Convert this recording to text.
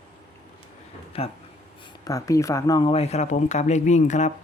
ครับ ฝากพี่ฝากน้องเอาไว้ครับผมกับเลขวิ่งครับ